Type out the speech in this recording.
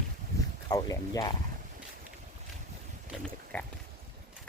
เขาแหลมหญ้า บรรยากาศ